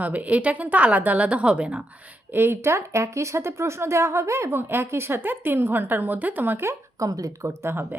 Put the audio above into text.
হবে। এটা কিন্তু আলাদা আলাদা হবে না, এইটার একই সাথে প্রশ্ন দেওয়া হবে এবং একই সাথে 3 ঘন্টার মধ্যে তোমাকে কমপ্লিট করতে হবে।